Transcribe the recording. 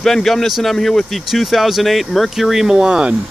Ben Gumness, and I'm here with the 2008 Mercury Milan.